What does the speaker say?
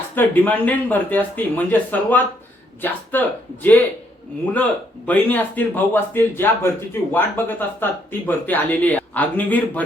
जास्त डिमांडेड भरती असती, म्हणजे सर्वात जास्त जे मुलं, बहिणी असतील, भाऊ असतील, ज्या भरतीची वाट बघत असतात ती भरती आलेली आहे. अग्निवीर.